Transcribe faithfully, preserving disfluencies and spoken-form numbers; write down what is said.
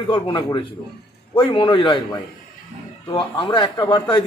পরিকল্পনা করেছিল ওই মনোজ রায়ের বাহিনী। তো আমরা একটা বার্তায়।